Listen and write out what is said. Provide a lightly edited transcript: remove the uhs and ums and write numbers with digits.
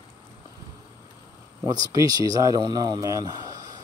What species? I don't know, man.